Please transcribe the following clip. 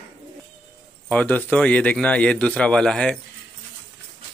और दोस्तों ये देखना, ये दूसरा वाला है।